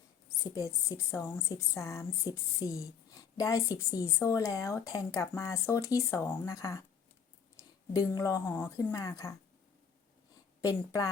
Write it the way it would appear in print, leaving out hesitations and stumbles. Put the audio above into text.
11 12 13 14ได้14โซ่แล้วแทงกลับมาโซ่ที่2นะคะ ดึงลอหอขึ้นมาค่ะ เป็นปลา